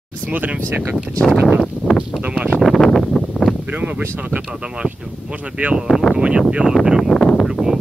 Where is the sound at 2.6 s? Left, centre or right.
Centre.